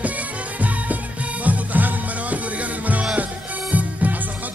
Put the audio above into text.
برضه تحية للمنوات ورجال المنوات عشان خاطر.